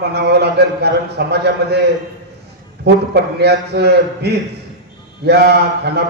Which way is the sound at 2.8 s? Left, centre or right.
Right.